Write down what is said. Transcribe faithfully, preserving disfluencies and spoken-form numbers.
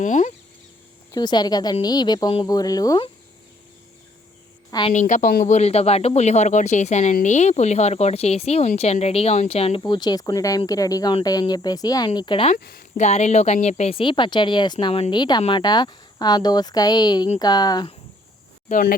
చూశారు కదండి, ఇవే పొంగు బూరెలు. అండ్ ఇంకా పొంగు బూరెలతో పాటు పులిహోర కూడా చేశానండి. పులిహోర కూడా చేసి ఉంచాను, రెడీగా ఉంచానండి, పూజ చేసుకునే టైంకి రెడీగా ఉంటాయని చెప్పేసి. అండ్ ఇక్కడ గారెల్లోకి అని చెప్పేసి పచ్చడి చేస్తున్నామండి. టమాటా, దోసకాయ, ఇంకా దొండ.